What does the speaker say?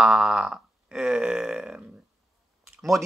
modifica.